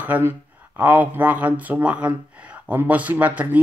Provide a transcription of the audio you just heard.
Aufmachen, zumachen und muss immer trainieren.